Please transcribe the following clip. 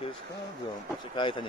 Schodzą. Czekaj, to nie.